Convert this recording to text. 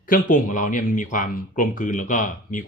เครื่องปรุงของเราเนี่ยมันมีความกลมกลืนแล้วก็มี